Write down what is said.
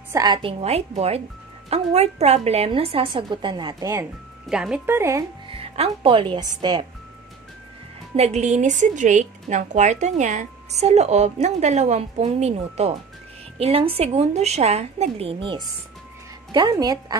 Sa ating whiteboard, ang word problem na sasagutan natin. Gamit pa rin ang Polya step. Naglinis si Drake ng kwarto niya sa loob ng 20 minuto. Ilang segundo siya naglinis? Gamit ang